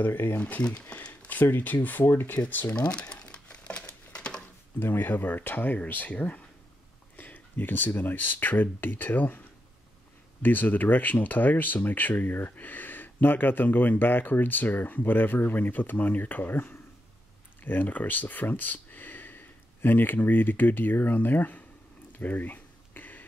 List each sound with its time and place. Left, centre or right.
0.0 s speech: left
0.6 s speech: left
1.0 s a sound: left
1.4 s speech: left
2.7 s crumpling: left
4.7 s speech: left
22.2 s a sound: left